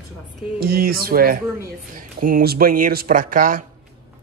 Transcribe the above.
Churrasqueira, Isso, é. Mais gourmet, assim. Com os banheiros pra cá.